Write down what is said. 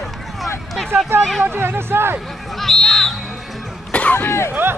Tem que ser pega, Claudinei, não sai!